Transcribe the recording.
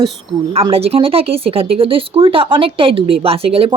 School. আমরা যেখানে থাকি সেখান থেকে তো স্কুলটা অনেকটাই দূরে, বাসে গেলে।